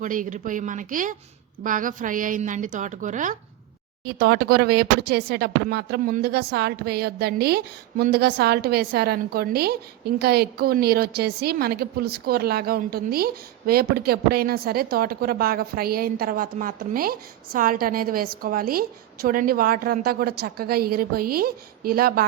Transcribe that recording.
కూడా ఎగిరిపోయి మనకి బాగా ఫ్రై అయిందండి తోటకూర. ఈ తోటకూర వేపుడు చేసేటప్పుడు మాత్రం ముందుగా సాల్ట్ వేయొద్దండి. ముందుగా సాల్ట్ వేసారనుకోండి ఇంకా ఎక్కువ నీరు వచ్చేసి మనకి పులుసు కూరలాగా ఉంటుంది. వేపుడికి ఎప్పుడైనా సరే తోటకూర బాగా ఫ్రై అయిన తర్వాత మాత్రమే సాల్ట్ అనేది వేసుకోవాలి. చూడండి, వాటర్ అంతా కూడా చక్కగా ఎగిరిపోయి ఇలా బాగా.